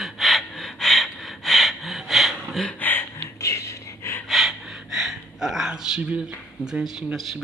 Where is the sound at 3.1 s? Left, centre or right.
Left.